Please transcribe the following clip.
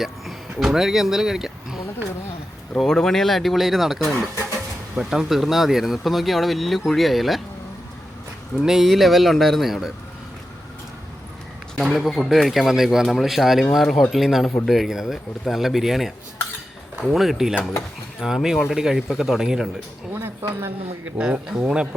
ഊണ് കഴിക്കാൻ എന്തെങ്കിലും കഴിക്കാം. റോഡ് പണിയെല്ലാം അടിപൊളിയായിട്ട് നടക്കുന്നുണ്ട്. പെട്ടെന്ന് തീർന്നാൽ മതിയായിരുന്നു. ഇപ്പം നോക്കി അവിടെ വലിയ കുഴിയായല്ലേ. മുന്നേ ഈ ലെവലിലുണ്ടായിരുന്നു അവിടെ. നമ്മളിപ്പോൾ ഫുഡ് കഴിക്കാൻ വന്നേക്കുവാ. നമ്മൾ ഷാലിമാർ ഹോട്ടലിൽ നിന്നാണ് ഫുഡ് കഴിക്കുന്നത്. ഇവിടുത്തെ നല്ല ബിരിയാണിയാണ്. ഊണ് കിട്ടിയില്ല നമുക്ക്. ആമി ഓൾറെഡി കഴിപ്പൊക്കെ തുടങ്ങിയിട്ടുണ്ട്. ഊണ് എപ്പോൾ വന്നാലും നമുക്ക് ഊണ് എപ്പോൾ.